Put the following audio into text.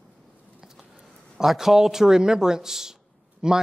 I call to remembrance my